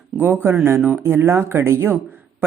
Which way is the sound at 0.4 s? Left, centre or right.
Right.